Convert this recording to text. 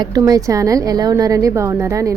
Back to my channel. ఎలా ఉన్నారండి? బాగున్నారా? నేను